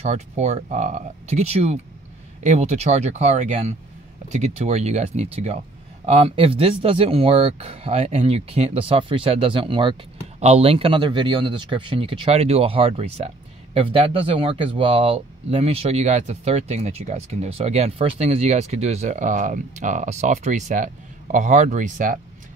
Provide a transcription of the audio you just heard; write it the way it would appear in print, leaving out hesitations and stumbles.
Charge port to get you able to charge your car again to get to where you guys need to go. If this doesn't work and you can't, the soft reset doesn't work, I'll link another video in the description. You could try to do a hard reset. If that doesn't work as well, let me show you guys the third thing that you guys can do. So again, first thing is you guys could do is a soft reset, a hard reset.